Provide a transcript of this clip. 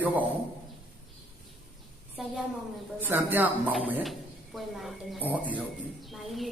ပြောပါအောင် စံပြမောင်မယ်ပွဲ စံပြမောင်မယ် ပွဲမှာတင် ဩအေးဟုတ်ပြီ။ မာကြီး။